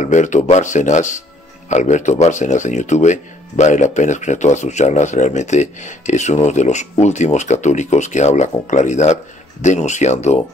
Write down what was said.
Alberto Bárcenas en YouTube, vale la pena escuchar todas sus charlas, realmente es uno de los últimos católicos que habla con claridad, denunciando